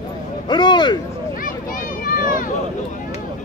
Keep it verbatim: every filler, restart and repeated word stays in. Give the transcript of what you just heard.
Roli!